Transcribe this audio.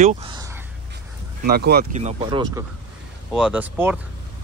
Накладки на порожках Лада Спорт.